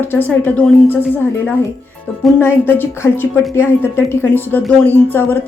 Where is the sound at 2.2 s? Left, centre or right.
Centre.